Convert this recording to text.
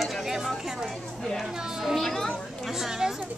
Grandma coming? No. Mimo? She doesn't.